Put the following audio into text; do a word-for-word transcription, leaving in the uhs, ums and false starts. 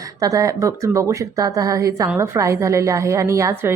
तर आता ब तुम्ही बघू शकता, आता हे चांगलं फ्राय झालेले आहे आणि याच वेळी.